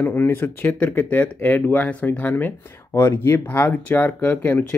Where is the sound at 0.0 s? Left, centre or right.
Left.